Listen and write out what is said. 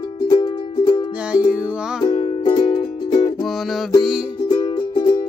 That you are one of the.